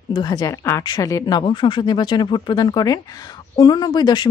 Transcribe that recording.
2008 সালের নবম সংসদ নির্বাচনে ভোট প্রদান করেন 89.